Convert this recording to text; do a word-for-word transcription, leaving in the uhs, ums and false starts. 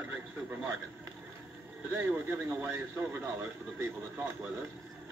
Frederick Supermarket. Today we're giving away silver dollars to the people that talk with us.